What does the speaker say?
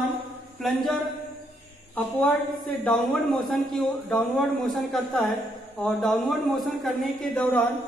Plunger upward से downward motion की ओर downward motion करता है और डाउनवर्ड मोशन करने के दौरान।